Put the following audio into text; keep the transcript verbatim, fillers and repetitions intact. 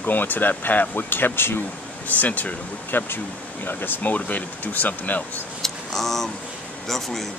Going to that path? What kept you centered and what kept you, you know, I guess motivated to do something else? Um, definitely.